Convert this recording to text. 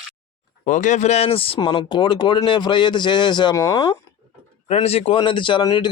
Okay friends, మనం కోడిని fry అయితే చేసేసాము. ఫ్రెండ్స్, ఈ కోడిని అయితే చాలా నీట్గా.